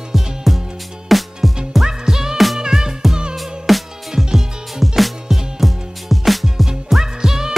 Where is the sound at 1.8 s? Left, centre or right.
Centre.